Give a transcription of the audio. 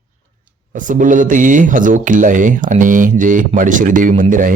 असं बोललं जातं की हा जो किल्ला आहे आणि जे माढेश्वरी देवी मंदिर आहे.